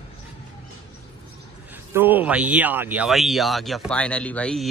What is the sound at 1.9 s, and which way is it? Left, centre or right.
Speech, centre.